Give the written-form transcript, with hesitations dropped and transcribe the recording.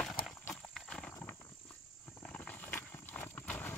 (no speech)